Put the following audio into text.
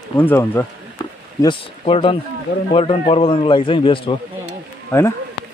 हुन्छ हुन्छ, यस पर्यटन प्रवर्धनको लागि चाहिँ बेस्ट हो, होइन?